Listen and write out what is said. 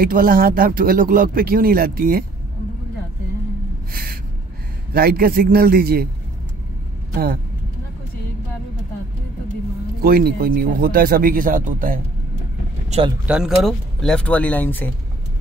Right वाला हाथ आप 12 o'clock पे क्यों नहीं लाती हैं? भूल जाते हैं। राइट का सिग्नल दीजिए। हाँ। ना कुछ एक बार में बताते हैं तो दिमाग। कोई नहीं, कोई नहीं, वो होता है, सभी के साथ होता है। चलो टर्न करो लेफ्ट वाली लाइन से।